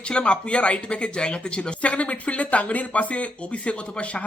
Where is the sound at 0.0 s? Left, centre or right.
Left.